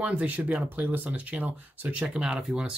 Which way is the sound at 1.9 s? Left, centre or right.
Right.